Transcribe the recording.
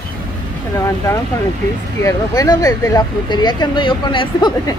Se levantaron con el pie izquierdo. Bueno, desde la frutería que ando yo con esto de